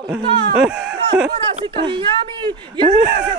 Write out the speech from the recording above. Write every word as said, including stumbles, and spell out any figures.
Tak, raz, dwa razy kamieniami, jeden raz.